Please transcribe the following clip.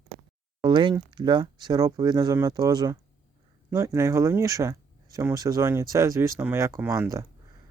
Полинь для сиропу від нозематозу. Ну і найголовніше в цьому сезоні — це, звісно, моя команда.